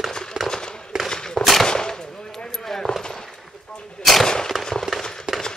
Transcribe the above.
Going everywhere.